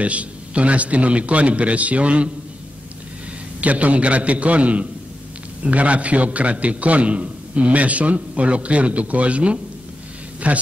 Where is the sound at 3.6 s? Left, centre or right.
Right.